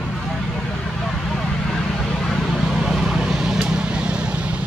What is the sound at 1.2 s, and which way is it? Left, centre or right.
Vehicle, centre.